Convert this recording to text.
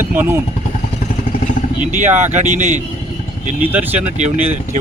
म्हणून इंडिया आघाडीने हे निदर्शनं.